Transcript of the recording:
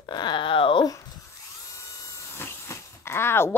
Ow. Ow.